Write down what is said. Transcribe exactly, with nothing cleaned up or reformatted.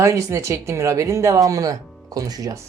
Daha öncesinde çektiğim bir haberin devamını konuşacağız.